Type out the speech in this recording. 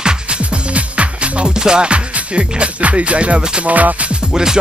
Hold tight. You can catch the DJ Nervous tomorrow with a